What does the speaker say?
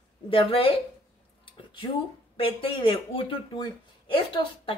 De re, chu, pete y de ututuy. Estos.